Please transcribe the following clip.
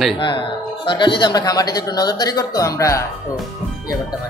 হ্যাঁ, সরকার যদি আমরা খামারটিতে একটু নজরদারি করতো আমরা একটু ইয়ে করতে পারি।